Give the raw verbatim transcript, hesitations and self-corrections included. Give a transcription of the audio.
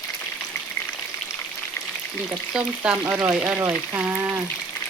กินกับส้มตำอร่อยอร่อยค่ะ